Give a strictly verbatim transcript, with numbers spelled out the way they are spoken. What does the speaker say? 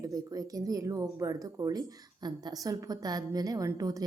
ಇಡಬೇಕು, ಯಾಕೆಂದರೆ ಎಲ್ಲೂ ಹೋಗಬಾರ್ದು ಕೋಳಿ ಅಂತ. ಸ್ವಲ್ಪ ಹೊತ್ತಾದಮೇಲೆ one two three.